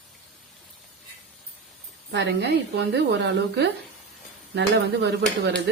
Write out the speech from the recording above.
பாருங்க, இப்போ வந்து ஓரளவுக்கு நல்லா வந்து வறுபட்டு வருது.